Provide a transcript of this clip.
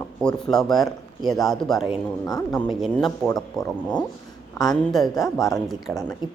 ஒரு ஃப்ளவர் ஏதாவது வரையணுன்னா நம்ம என்ன போட போகிறோமோ அந்த இதை வரைஞ்சிக்கிடணும்.